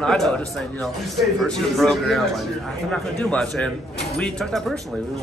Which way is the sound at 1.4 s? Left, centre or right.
Centre.